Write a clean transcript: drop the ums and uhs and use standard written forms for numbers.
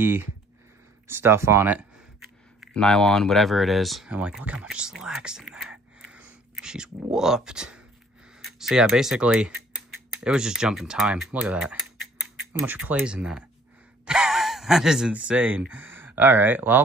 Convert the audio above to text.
Stuff on it, nylon, whatever it is. I'm like, look how much slack's in that. She's whooped. So yeah, basically, it was just jumping time. Look at that. How much plays in that. That is insane. All right, well,